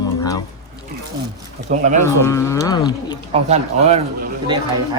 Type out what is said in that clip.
มะพร้าว ผสมกันแม่งสม เอาท่าน อ๋อ จะได้ขาย